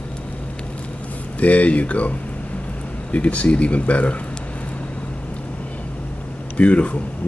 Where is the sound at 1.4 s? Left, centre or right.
Left.